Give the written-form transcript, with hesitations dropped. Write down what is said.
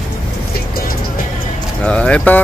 Ito.